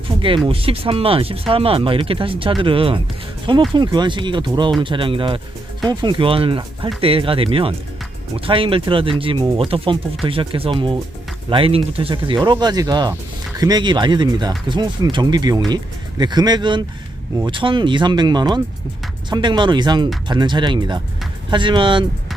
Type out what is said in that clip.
폭에 뭐 13만, 14만 막 이렇게 타신 차들은 소모품 교환 시기가 돌아오는 차량이라 소모품 교환을 할 때가 되면 뭐 타이밍 벨트라든지 뭐 워터 펌프부터 시작해서 뭐 라이닝부터 시작해서 여러 가지가 금액이 많이 듭니다. 그 소모품 정비 비용이. 근데 금액은 뭐 1,200, 300만 원, 300만 원 이상 받는 차량입니다. 하지만